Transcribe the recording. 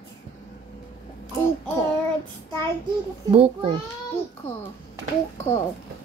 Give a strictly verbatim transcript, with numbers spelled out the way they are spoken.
Buko. It's starting to Buko. Buko. Buko.